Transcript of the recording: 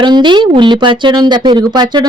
ఉంది, ఉల్లి పచ్చడి ఉంది, పెరుగు పచ్చడి.